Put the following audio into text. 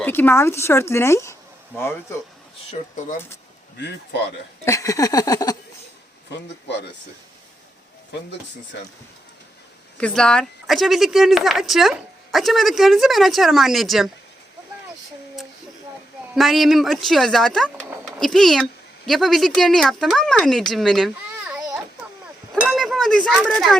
Peki mavi tişörtlü ne? Mavi tişört olan büyük fare. Fındık faresi. Fındıksın sen. Kızlar, açabildiklerinizi açın. Açamadıklarınızı ben açarım anneciğim. Meryem'im açıyor zaten. İpeğim, yapabildiklerini yap, tamam mı anneciğim benim? Yapamadım. Tamam, yapamadıysan bırak.